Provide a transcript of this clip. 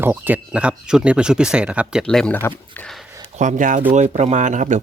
67 นะครับ ชุดนี้เป็นชุดพิเศษนะครับ 7 เล่มนะครับ ความยาวโดยประมาณนะครับเดี๋ยว